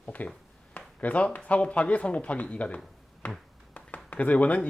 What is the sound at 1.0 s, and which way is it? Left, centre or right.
Speech, left.